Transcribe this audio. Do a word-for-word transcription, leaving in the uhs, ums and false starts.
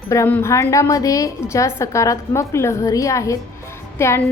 ब्रह्मांडामध्ये ज्या सकारात्मक लहरी आहेत त्यांना.